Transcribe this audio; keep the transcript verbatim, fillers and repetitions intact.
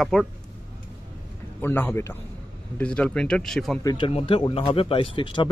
কাপড়, ওড়না হবে এটা digital printed chiffon প্রিন্টের মধ্যে ওড়না হবে, প্রাইস ফিক্সড হবে।